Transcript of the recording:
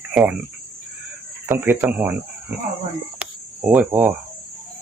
ฮ้อน ทั้งเผ็ดทั้งฮ้อน โอ้ย พอ